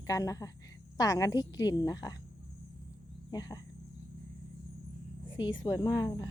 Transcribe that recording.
กันนะคะ ต่างกันที่กลิ่นนะคะ เนี่ยค่ะ สีสวยมากนะคะ